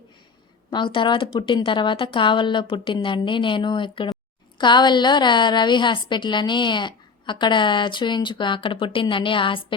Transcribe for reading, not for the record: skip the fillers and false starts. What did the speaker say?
మాకు తర్వాత పుట్టిన తర్వాత కావల్లో పుట్టిందండి. నేను ఇక్కడ కావల్లో రవి హాస్పిటల్ అని అక్కడ అక్కడ పుట్టిందండి ఆ హాస్పిటల్.